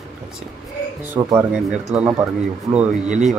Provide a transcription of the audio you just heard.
So பாருங்கள், இந்த இடத்துலலாம் பாருங்கள் எவ்வளோ எலி.